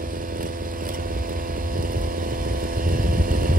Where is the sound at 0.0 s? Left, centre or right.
Right.